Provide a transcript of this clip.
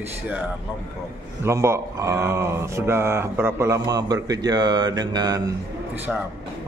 Indonesia, Lombok. Lombok. Ya, Sudah berapa lama bekerja dengan Tisap?